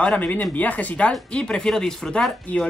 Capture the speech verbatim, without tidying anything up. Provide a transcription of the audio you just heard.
Ahora me vienen viajes y tal, y prefiero disfrutar y